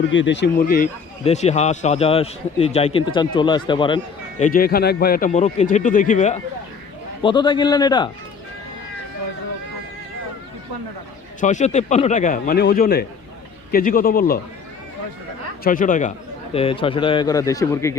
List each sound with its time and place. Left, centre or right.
0.1 s speech: left; by 8.1 s centre
11.3 s a man's voice: centre
15.6 s speech: centre